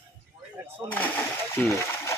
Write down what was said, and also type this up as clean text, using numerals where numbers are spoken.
109। হুম।